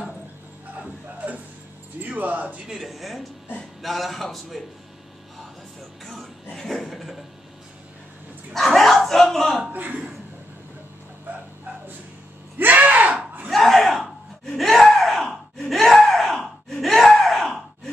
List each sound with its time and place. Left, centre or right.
1.1 s a sound: right
2.0 s speech: right
2.6 s speech: centre
2.9 s a man's voice: centre
6.5 s a man's voice: centre
8.5 s a sound: centre
9.7 s a man's voice: right
12.5 s a sound: right
13.5 s gasp: centre